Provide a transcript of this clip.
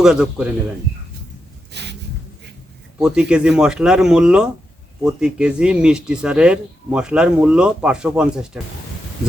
যোগাযোগ করে নেবেন। প্রতি কেজি মশলার মূল্য, প্রতি কেজি মিষ্টি চারের মশলার মূল্য 550 টাকা।